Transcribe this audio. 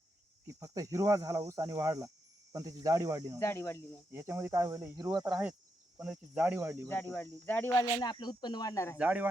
की फक्त हिरवा झाला ऊस आणि वाढला, पण त्याची जाडी वाढली नव्हती. जाडी वाढली नाही. याच्यामध्ये काय होईल, हिरवा तर आहेच पण त्याची जाडी वाढली भरपूर. जाडी वाढली, जाडी वाढल्याने आपलं उत्पन्न वाढणार आहे. जाडी.